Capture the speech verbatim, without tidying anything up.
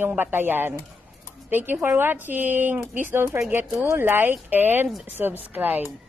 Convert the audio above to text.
Batayan. Thank you for watching. Please don't forget to like and subscribe.